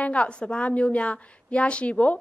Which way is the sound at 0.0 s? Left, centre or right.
Left.